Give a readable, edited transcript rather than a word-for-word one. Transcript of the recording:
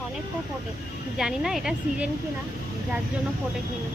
অনেকটা ফোটে, জানি না এটা সিজন কিনা, যার জন্য ফোটে কিনা।